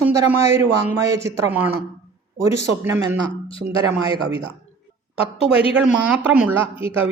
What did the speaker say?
സുന്ദരമായൊരു വാങ്മയ ചിത്രമാണ് ഒരു സ്വപ്നം എന്ന സുന്ദരമായ കവിത. 10 വരികൾ മാത്രമുള്ള ഈ.